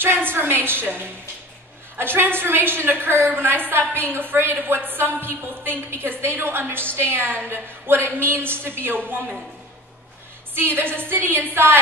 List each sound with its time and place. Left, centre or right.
0.0 s a woman's voice: right
10.5 s a woman's voice: right